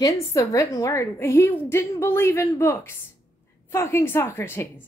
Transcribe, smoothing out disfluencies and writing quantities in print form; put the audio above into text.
Against the written word. He didn't believe in books. Fucking Socrates.